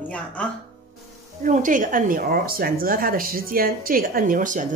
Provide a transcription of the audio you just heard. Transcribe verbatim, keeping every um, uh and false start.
么样啊？用这个按钮选择它的时间，这个按钮选择。